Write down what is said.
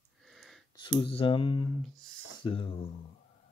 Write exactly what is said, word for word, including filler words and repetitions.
zusammen. So.